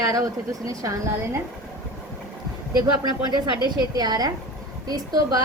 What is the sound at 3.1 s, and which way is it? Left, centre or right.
A woman's voice, right.